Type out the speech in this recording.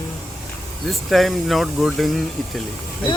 This time not good in Italy.